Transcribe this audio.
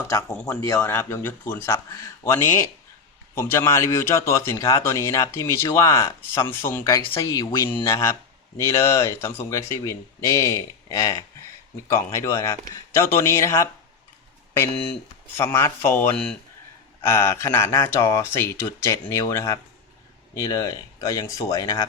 จากผมคนเดียวนะครับ ยงยุทธภูลทรัพย์ วันนี้ ผมจะมารีวิวเจ้าตัวสินค้าตัวนี้นะครับ ที่มีชื่อว่า Samsung Galaxy Win นะครับ นี่เลย Samsung Galaxy Win นี่ มีกล่องให้ด้วยนะครับ เจ้าตัวนี้นะครับ เป็นสมาร์ทโฟน ขนาดหน้าจอ 4.7 นิ้วนะครับ นี่เลยก็ยังสวยนะครับ